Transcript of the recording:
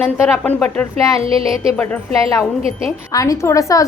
नंतर आपण बटरफ्लाय आणलेले ते बटरफ्लाय लावून घेते आणि थोडंसं.